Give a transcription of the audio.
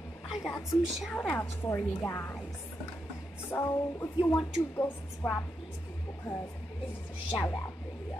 I got some shout outs for you guys. So if you want to, go subscribe to these people, because this is a shout out video.